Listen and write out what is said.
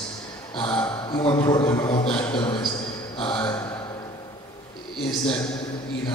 More important than all of that, though, is that, you know,